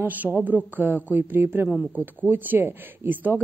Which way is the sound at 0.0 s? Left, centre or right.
Right.